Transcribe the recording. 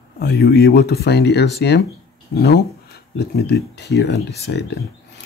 Are you able to find the LCM? No? Let me do it here on the side then.